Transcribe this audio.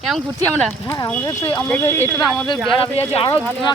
কেমন ঘুরছি আমরা? হ্যাঁ, আমাদের তো আমাদের এটা তো আমাদের বেড়াতে যাচ্ছি আরো।